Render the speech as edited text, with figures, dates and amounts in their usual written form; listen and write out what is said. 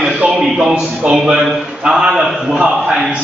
的公里、公尺、公分，然后它的符号看一下。